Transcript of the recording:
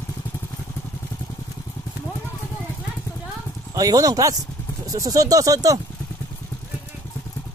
Oh, ihunong clutch. Susod to, susod to.